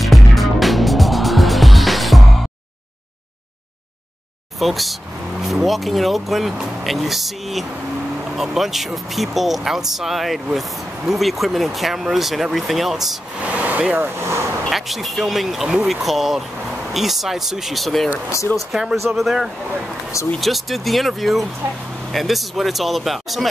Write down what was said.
Folks, if you're walking in Oakland and you see a bunch of people outside with movie equipment and cameras and everything else, they are actually filming a movie called East Side Sushi. So there, see those cameras over there? So we just did the interview, and this is what it's all about. So I'm